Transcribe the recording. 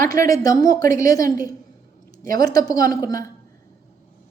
మాట్లాడే దమ్ము ఒక్కడికి లేదండి. ఎవరు తప్పుగా అనుకున్నా.